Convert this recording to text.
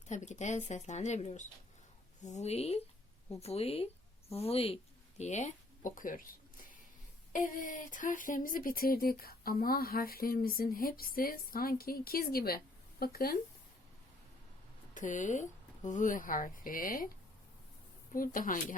Tabii ki de seslendirebiliyoruz. V, V, V diye okuyoruz. Evet, harflerimizi bitirdik ama harflerimizin hepsi sanki ikiz gibi. Bakın, T, V harfi. Burada hangi